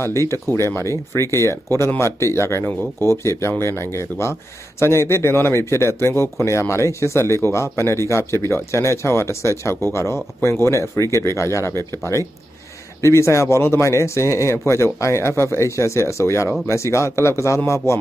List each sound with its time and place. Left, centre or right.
0.0 s speech: left